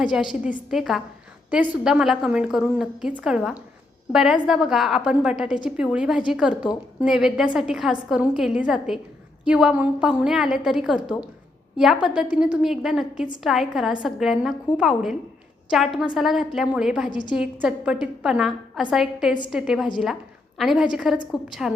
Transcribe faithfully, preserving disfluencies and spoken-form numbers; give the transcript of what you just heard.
भाजी अशी दिसते का ते सुद्धा मला कमेंट करून नक्कीच कळवा. बऱ्याचदा बघा आपण बटाट्याची पिवळी भाजी करतो, नैवेद्यासाठी खास करून केली जाते किंवा मग पाहुणे आले तरी करतो. या पद्धतीने तुम्ही एकदा नक्कीच ट्राय करा, सगळ्यांना खूप आवडेल. चाट मसाला घातल्यामुळे भाजीची एक चटपटीतपणा असा एक टेस्ट येते भाजीला आणि भाजी खरंच खूप छान.